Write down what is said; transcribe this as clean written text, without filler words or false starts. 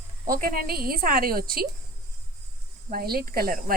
ఓకేనండి, ఈ శారీ వచ్చి వైలెట్ కలర్.